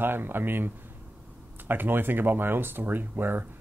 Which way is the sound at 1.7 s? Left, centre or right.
Right.